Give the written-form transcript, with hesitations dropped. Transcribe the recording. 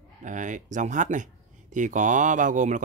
Đấy, dòng H này thì có bao gồm là.